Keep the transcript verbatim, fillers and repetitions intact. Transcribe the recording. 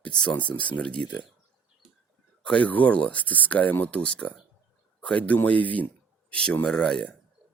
Під сонцем смердіти. Хай горло стискає мотузка, хай думає він, що вмирає.